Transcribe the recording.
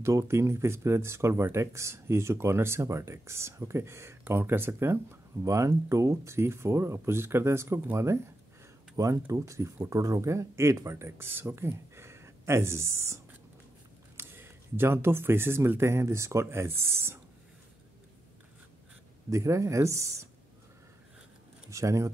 2 3 face पर, this called vertex. ये जो कॉर्नर्स हैं vertex. Okay, count कर सकते हैं आप, 1 2 3 4, अपोजिट कर दें इसको, घुमा दें, 1 2 3 4, टोटल हो गया 8 vertex. Okay, as, जहाँ दो फेसेस मिलते हैं this called as. दिख रहा है एज, शाइनिंग।